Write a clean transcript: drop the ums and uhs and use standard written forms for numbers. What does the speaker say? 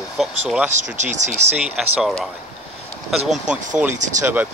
Vauxhall Astra GTC SRI. Has a 1.4 litre turbo.